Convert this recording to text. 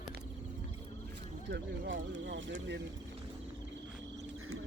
เชือกวิ่งงอกวิ่งงอกเดินเรียน